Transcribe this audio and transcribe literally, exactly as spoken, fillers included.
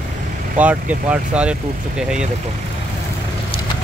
Part के part सारे टूट चुके हैं। ये देखो।